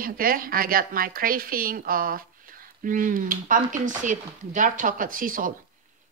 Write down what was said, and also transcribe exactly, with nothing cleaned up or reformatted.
Okay, I got my craving of mm, pumpkin seed dark chocolate sea salt.